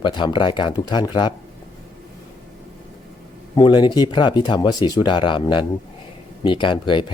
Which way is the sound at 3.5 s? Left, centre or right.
Centre.